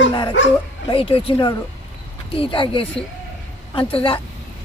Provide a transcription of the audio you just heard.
3:30కు బయట వచ్చినాడు టీ తాగేసి. అంతదా.